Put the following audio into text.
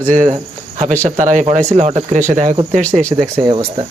যে হাফেজ সাহেব তারাবি পড়াইছিল, হঠাৎ করে এসে দেখা করতে এসে দেখছে এই অবস্থা।